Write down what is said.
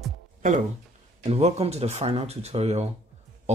Hello and welcome to the final tutorial.